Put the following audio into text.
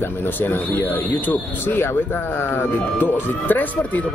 Tambe nos ta via YouTube. Si, awe ta di dos, di tres partido.